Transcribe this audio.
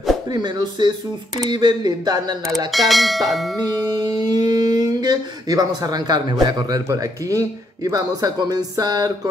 Primero se suscriben, le dan a la campanita y vamos a arrancar. Me voy a correr por aquí y vamos a comenzar con...